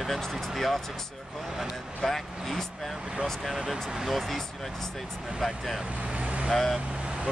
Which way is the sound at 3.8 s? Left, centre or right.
Centre.